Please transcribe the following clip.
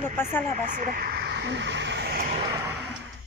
Lo pasa la basura.